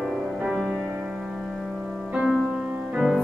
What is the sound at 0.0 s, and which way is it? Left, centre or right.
Music, centre.